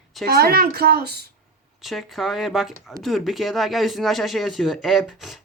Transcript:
Çeksene. Aynen kaos. Çek, hayır, bak dur, bir kere daha gel, üstünde aşağı şey yazıyor. App.